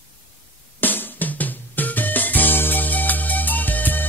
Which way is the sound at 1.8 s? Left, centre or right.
Left.